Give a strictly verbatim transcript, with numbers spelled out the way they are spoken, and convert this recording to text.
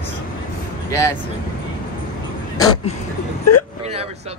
Gassing. We're gonna have ourselves.